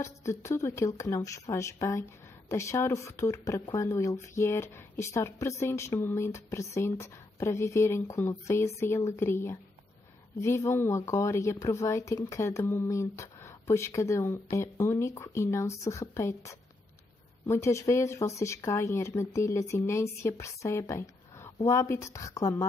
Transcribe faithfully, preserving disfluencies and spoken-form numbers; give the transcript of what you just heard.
De tudo aquilo que não vos faz bem, deixar o futuro para quando ele vier e estar presentes no momento presente para viverem com leveza e alegria. Vivam o agora e aproveitem cada momento, pois cada um é único e não se repete. Muitas vezes vocês caem em armadilhas e nem se apercebem. O hábito de reclamar.